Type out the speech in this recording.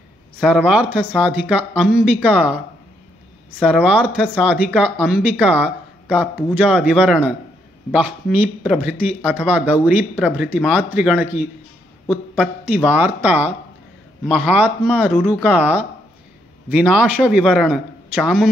सर्वार्थ साधिका अंबिका, सर्वार्थ साधिका अंबिका का पूजा विवरण, ब्राह्मी प्रभृति अथवा गौरी प्रभृति मातृगण की उत्पत्ति वार्ता, महात्मा रुरु का विनाश विवरण,